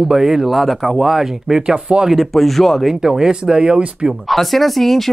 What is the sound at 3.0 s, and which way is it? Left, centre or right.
Speech, right.